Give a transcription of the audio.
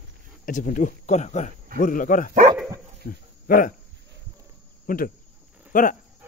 अच्छा पुन्टु, कर कर गोरुलाई कर कर पुन्टु कर।